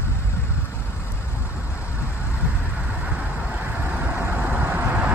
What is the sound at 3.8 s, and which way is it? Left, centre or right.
Vehicle, right.